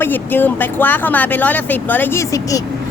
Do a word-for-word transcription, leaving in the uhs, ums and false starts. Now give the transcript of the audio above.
ไปหยิบยืมไปคว้าเข้ามาเป็นร้อยละสิบร้อยละยี่สิบอีก